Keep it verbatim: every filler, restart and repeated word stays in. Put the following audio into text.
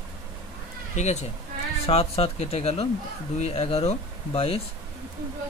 ঠিক আছে? সাত সাত কেটে গেল, দুই এগারো বাইশ।